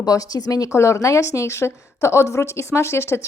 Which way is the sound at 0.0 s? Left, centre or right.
Left.